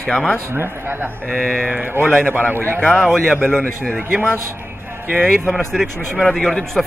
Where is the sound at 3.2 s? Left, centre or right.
Centre.